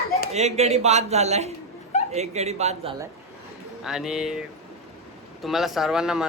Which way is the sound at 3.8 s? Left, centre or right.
Centre.